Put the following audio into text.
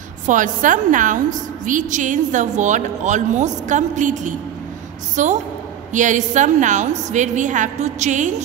For some nouns, we change the word almost completely. So here is some nouns where we have to change.